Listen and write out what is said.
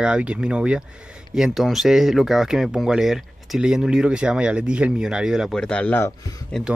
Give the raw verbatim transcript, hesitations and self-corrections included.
Gaby, que es mi novia. Y entonces lo que hago es que me pongo a leer. Estoy leyendo un libro que se llama, ya les dije, El millonario de la puerta al lado. Entonces,